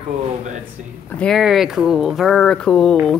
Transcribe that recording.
Cool, Betsy. Very cool, very cool.